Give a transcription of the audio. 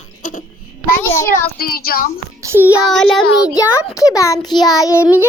Ben de kiralayacağım. Kiralamayacağım ki ben kiralamayacağım.